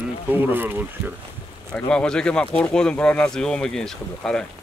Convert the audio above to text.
To'g'ri yo'l bo'lishi kerak. Akmal hoji aka, men qo'rquvdim, biror narsa yo'qmikin ish qilib. Qarang.